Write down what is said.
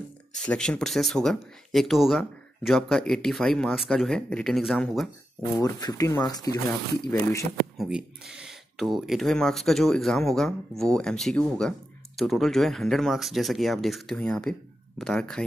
Selection process होगा। एक तो होगा जो आपका 85 मार्क्स का जो है रिटन एग्ज़ाम होगा और 15 मार्क्स की जो है आपकी इवैल्यूएशन होगी। तो 85 मार्क्स का जो एग्ज़ाम होगा वो MCQ होगा। तो टोटल जो है 100 मार्क्स, जैसा कि आप देख सकते हो यहाँ पे बता रखा है।